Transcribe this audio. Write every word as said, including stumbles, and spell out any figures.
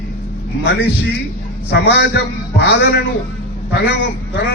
మనిషి సమాజం బాధలను తన తన.